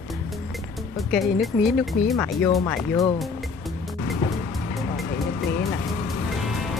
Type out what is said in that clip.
Ok, nước mía, nước mía mại vô, mại vô. Thì nước mía nè.